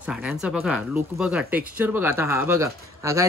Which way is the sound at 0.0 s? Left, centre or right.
Centre.